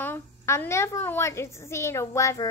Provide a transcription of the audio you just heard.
I never want to see the weather.